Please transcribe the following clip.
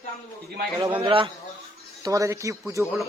চলো বন্ধুরা, তোমাদের কি পুজো উপলক্ষে।